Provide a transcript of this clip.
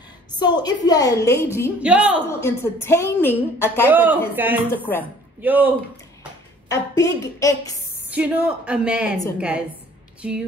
So if you are a lady, you're still entertaining a guy that has Instagram. Yo. A big X. Do you know a man, guys? Do you?